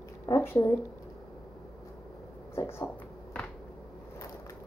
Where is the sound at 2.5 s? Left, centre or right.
Left.